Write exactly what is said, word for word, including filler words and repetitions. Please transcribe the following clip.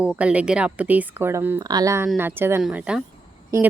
ఒకరి దగ్గర అప్పు తీసుకోవడం అలా నచ్చదనమాట. ఇంకా.